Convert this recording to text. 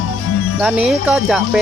ด้านนี้ก็จะเป็น